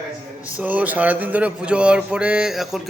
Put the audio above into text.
So সারাদিন ধরে পুজো হওয়ার পরে এখন।